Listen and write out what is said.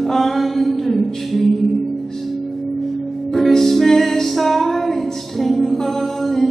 Under trees, Christmas lights twinkle.